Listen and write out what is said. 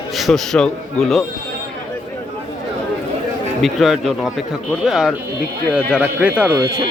শস্যগুলো বিক্রয়ের জন্য অপেক্ষা করবে। আর যারা ক্রেতা রয়েছে।